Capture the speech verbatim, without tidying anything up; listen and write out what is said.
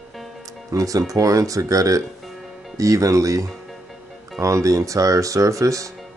And it's important to get it evenly on the entire surface.